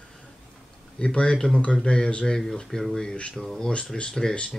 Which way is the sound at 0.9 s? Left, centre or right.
Left.